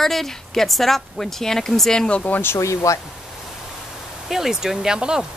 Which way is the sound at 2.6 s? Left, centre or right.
Left.